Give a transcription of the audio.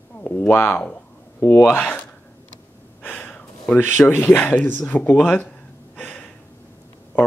Wow. What? I want to show you guys what?